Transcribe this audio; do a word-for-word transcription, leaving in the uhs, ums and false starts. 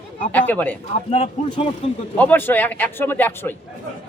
একেবারে। আপনারা ফুল সমর্থন করছেন? অবশ্যই, এক- একশোর মধ্যে একশোই।